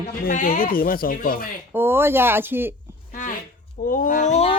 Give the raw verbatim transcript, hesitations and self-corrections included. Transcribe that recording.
แม่เก่งก็ถือมาสองกล่อง โอ้ยาอาชี โอ้